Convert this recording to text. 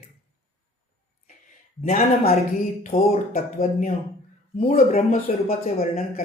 ज्ञानमार्गी थोर तत्वज्ञ मूळ ब्रह्मस्वरूपाचे वर्णन.